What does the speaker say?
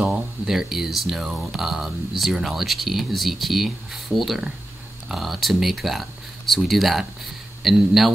There is no zero knowledge key, zkey folder to make that. So we do that, and now